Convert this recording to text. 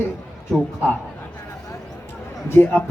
ચોખા જે.